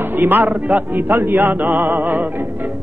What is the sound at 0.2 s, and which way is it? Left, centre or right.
Speech, right.